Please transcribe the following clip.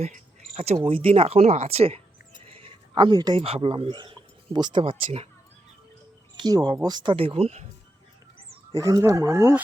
আচ্ছা, ওই দিন এখনও আছে? আমি এটাই ভাবলাম, বুঝতে পারছি না কি অবস্থা। দেখুন এখানকার মানুষ।